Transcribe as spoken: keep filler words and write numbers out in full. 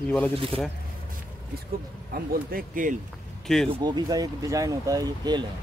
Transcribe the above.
ये वाला जो दिख रहा है इसको हम बोलते हैं केल। केल। जो गोभी का एक डिजाइन होता है, ये केल है।